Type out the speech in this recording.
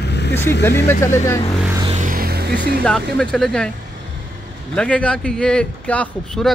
किसी गली में चले जाएं, किसी इलाके में चले जाएं, लगेगा कि ये क्या खूबसूरत।